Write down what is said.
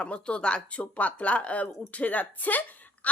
সমস্ত দাগ ছোপ পাতলা উঠে যাচ্ছে।